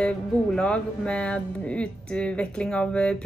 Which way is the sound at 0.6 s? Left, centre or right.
Centre.